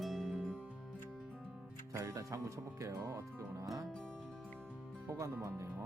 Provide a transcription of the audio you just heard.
자, 일단 장구 쳐볼게요. 어떻게 오나. 포가 넘어왔네요.